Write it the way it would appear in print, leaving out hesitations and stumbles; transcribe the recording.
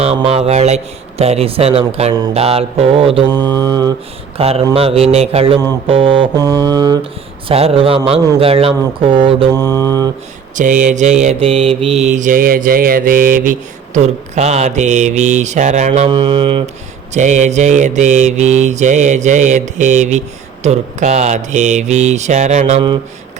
அவளை தரிசனம் கண்டால் போதும், கர்ம வினைகளும் போகும், சர்வ மங்களம் கூடும். ஜெய ஜெய தேவி ஜெய ஜெய தேவி துர்கா தேவி சரணம். ஜெய ஜெய தேவி ஜெய ஜெய தேவி துர்கா தேவி சரணம்.